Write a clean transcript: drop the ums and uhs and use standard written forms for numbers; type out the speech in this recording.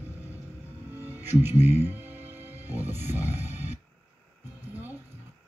Choose me or the fire. No.